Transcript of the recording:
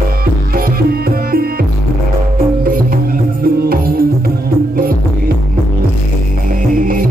(no speech)